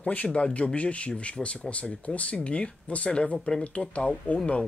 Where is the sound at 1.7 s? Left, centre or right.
Left.